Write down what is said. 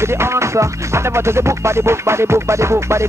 The answer. I never judge a book by the book by the book by the book by the.